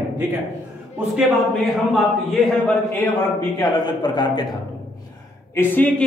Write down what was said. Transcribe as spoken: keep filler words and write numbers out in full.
ठीक है। उसके बाद में हम बात, ये है वर्ग ए वर्ग बी के अलग अलग प्रकार के धातु। इसी के।